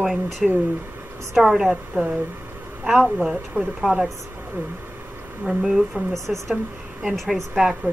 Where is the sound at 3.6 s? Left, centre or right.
Right.